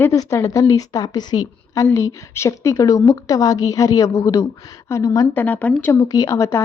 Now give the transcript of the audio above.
ತೆರೆದ ಸ್ಥಳದಲ್ಲಿ ಸ್ಥಾಪಿಸಿ. ಅಲ್ಲಿ ಶಕ್ತಿಗಳು ಮುಕ್ತವಾಗಿ ಹರಿಯಬಹುದು. ಹನುಮಂತನ ಪಂಚಮುಖಿ ಅವತಾರ.